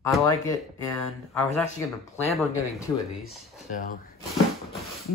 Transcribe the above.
I like it, and I was actually going to plan on getting two of these, so.